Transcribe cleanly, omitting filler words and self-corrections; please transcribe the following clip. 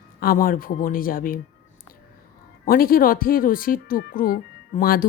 আমার ভুবনে যাবে। অনেকে রথের রশির টুকরো মাদুর।